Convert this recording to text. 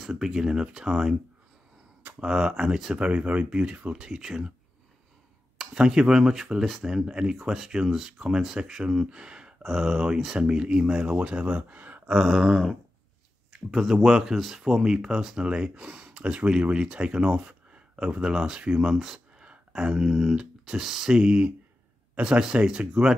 The beginning of time. And it's a very, very beautiful teaching. Thank you very much for listening. Any questions, comment section, or you can send me an email or whatever. But the work has, for me personally, has really, really taken off over the last few months. And to see, as I say, it's a gradual.